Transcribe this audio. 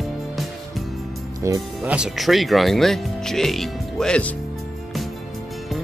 That's a tree growing there. Gee whiz.